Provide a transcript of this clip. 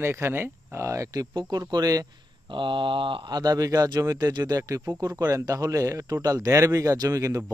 এখানে একটি পুকুর করে আধা বিঘা জমিতে যদি একটি পুকুর করেন তাহলে টোটাল 1.5 বিঘা জমি কিন্তু।